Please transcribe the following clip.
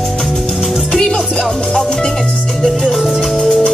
Het kriebelt wel met al die dingetjes in de lucht.